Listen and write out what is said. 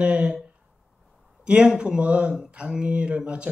이행품은 강의를 마쳐.